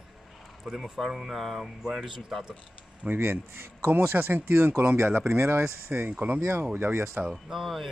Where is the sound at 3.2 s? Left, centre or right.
Right.